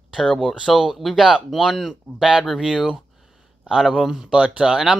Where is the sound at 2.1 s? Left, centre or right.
Right.